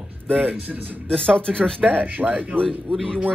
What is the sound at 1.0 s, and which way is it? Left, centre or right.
Speech, left.